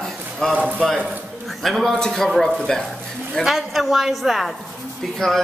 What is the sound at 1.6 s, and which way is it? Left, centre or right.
Speech, centre.